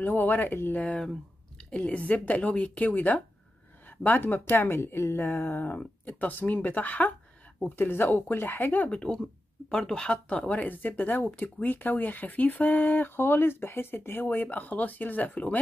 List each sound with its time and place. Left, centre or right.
0.0 s speech: left
1.7 s a woman's voice: left
8.9 s speech: centre